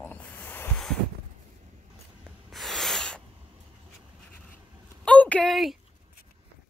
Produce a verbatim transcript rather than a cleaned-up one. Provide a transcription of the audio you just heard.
Okay.